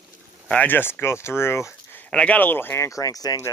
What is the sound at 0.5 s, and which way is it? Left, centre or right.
Speech, left.